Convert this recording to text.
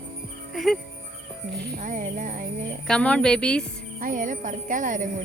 ആ ഇല അതിനെ Come on babies. ആ ഇല പറിക്കാൻ ആരും.